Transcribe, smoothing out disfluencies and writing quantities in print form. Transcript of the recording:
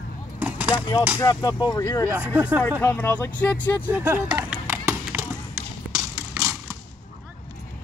You got me all trapped up over here, and as soon as you started coming, I was like, shit, shit, shit, shit.